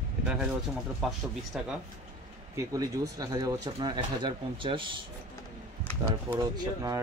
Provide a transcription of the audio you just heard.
এটা রাখা যাবে হচ্ছে মাত্র 520 টাকা। কেকলি জুস রাখা যাবে হচ্ছে আপনার 1050। তারপর হচ্ছে আপনার